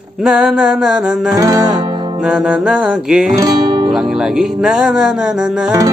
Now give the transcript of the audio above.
Na na na na na na na na G. Ulangi lagi. Na na na na na.